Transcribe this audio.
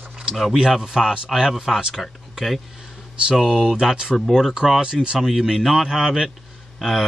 We have I have a Fastcard, okay? So that's for border crossing. Some of you may not have it.